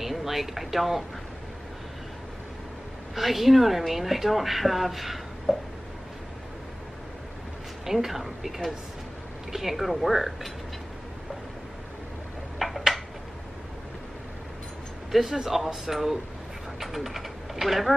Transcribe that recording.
Like, I don't, like, you know what I mean? I don't have income because I can't go to work. This is also fucking, whenever